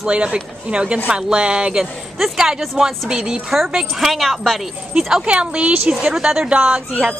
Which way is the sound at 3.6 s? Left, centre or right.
Centre.